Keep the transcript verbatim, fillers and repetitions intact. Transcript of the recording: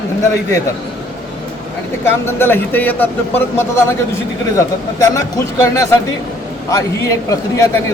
धंद्याला इथे येतात आणि ते कामधंद्याला इथे येतात, ते परत मतदानाच्या दिवशी तिकडे जातात. तर त्यांना खुश करण्यासाठी आ- ही एक प्रक्रिया त्यांनी.